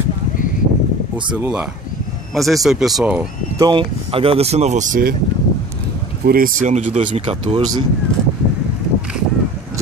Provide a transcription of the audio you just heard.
o celular. Mas é isso aí, pessoal. Então, agradecendo a você por esse ano de 2014.